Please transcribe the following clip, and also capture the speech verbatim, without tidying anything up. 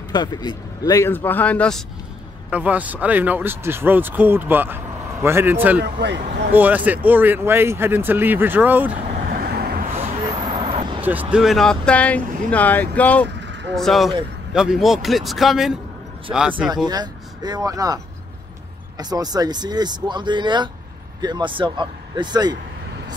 Perfectly. Leighton's behind us. Of us, I don't even know what this, this road's called, but we're heading to Orient Way. Oh, that's it, Orient Way, heading to Leabridge Road. Just doing our thing, you know how it go. So Orient Way. There'll be more clips coming. All right, Check this out, people. Yeah? Here what now? That's what I'm saying. You see this? What I'm doing here? Getting myself up. They say,